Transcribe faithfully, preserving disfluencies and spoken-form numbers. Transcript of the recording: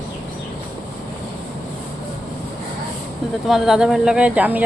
তো তোমাদের দাদাভাইয়ের লগে আমি।